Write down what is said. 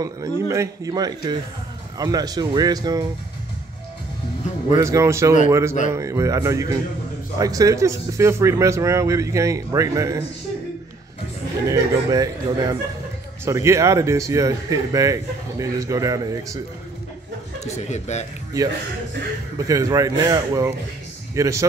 And you might, cause I'm not sure where it's going, what it's going to show, what it's going. But I know you can, like I said, just feel free to mess around with it. You can't break nothing. And then go back, go down. So to get out of this, yeah, hit the back and then just go down the exit. You said hit back? Yep. Because right now, well, it'll show.